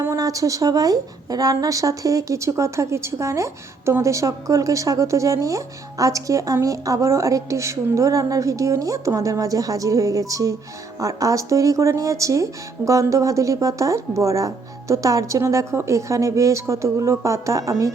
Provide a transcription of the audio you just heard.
কেমন আছো সবাই? রান্নার সাথে কিছু কথা কিছু গানে তোমাদের সকলকে স্বাগত জানিয়ে আজকে আমি আবারও আরেকটি সুন্দর রান্নার ভিডিও নিয়ে তোমাদের মাঝে হাজির হয়ে গেছি। আর আজ তৈরি করে নিয়েছি গন্ধভাদুলি পাতার বড়া। তো তার জন্য দেখো এখানে বেশ কতগুলো পাতা আমি